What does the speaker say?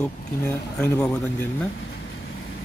Yine aynı babadan gelme.